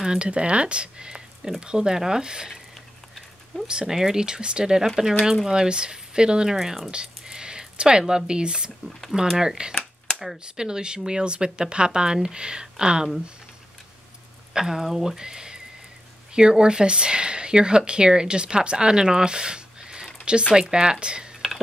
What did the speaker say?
Onto that. I'm going to pull that off. Oops, and I already twisted it up and around while I was fiddling around. That's why I love these Monarch or Spinolution wheels with the pop-on your orifice, your hook here. It just pops on and off just like that.